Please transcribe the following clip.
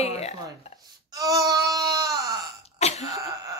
Fine.